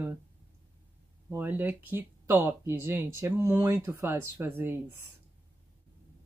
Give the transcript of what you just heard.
Olha que top, gente. É muito fácil de fazer isso.